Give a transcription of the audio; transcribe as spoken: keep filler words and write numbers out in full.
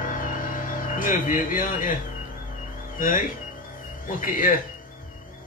You're a beauty, aren't you? Hey? Look at you.